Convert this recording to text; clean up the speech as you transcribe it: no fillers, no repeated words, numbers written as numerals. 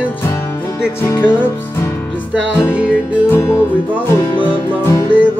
And Dixie cups, just out here doing what we've always loved. Long live.